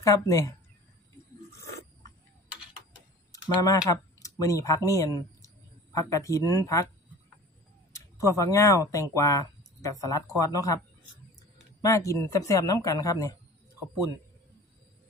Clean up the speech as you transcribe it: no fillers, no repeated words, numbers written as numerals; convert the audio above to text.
ครับนี่ มามาครับ มื้อนี้ผักมีอัน ผักกระถิน ผักถั่วฝักยาว แตงกวา กับสลัดคอสเนาะครับ มากินแซ่บๆ นำกันครับนี่ ข้าวปุ้น